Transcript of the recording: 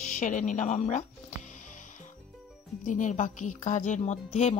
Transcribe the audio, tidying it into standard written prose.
সেরে নিলাম আমরা। দিনের বাকি কাজের মধ্যে।